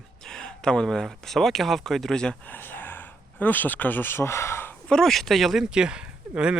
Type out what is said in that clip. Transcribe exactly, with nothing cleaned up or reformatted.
Там у мене собаки гавкають, друзі. Ну що скажу, що вирощуйте ялинки, вони.